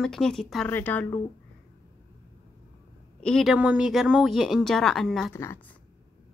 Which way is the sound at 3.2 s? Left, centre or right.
Centre.